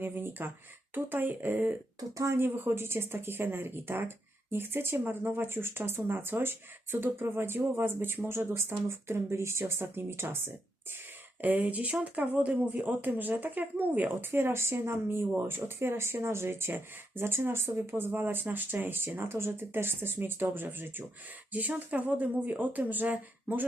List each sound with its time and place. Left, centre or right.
0.0 s speech: right
2.0 s speech: right
2.3 s speech: right